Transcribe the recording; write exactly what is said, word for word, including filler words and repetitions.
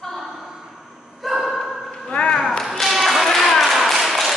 Wow.